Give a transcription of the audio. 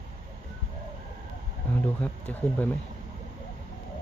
เอาดูครับจะขึ้นไปไหม